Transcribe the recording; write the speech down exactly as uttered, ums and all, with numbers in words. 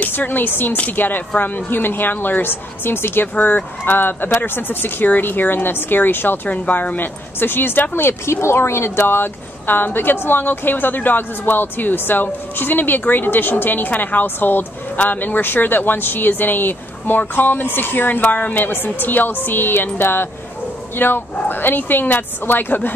Certainly seems to get it from human handlers, seems to give her uh, a better sense of security here in the scary shelter environment. So she is definitely a people-oriented dog, um, but gets along okay with other dogs as well too. So she's gonna be a great addition to any kind of household, um, and we're sure that once she is in a more calm and secure environment with some T L C and uh, you know, anything that's like a